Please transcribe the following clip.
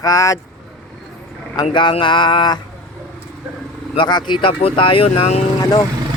Hanggang makakita po tayo ng ano.